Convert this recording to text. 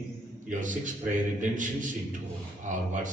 Your six prayer intentions into our WhatsApp.